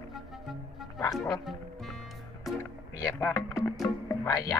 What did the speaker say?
Bako. Piye, Pak? Wayah.